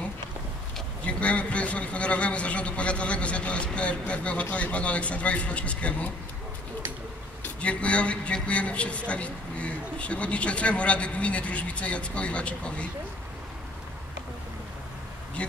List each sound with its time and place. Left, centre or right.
1.0 s a man's voice: centre
7.4 s a man's voice: centre